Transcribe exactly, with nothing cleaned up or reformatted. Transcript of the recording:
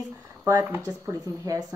But we just put it in here. So.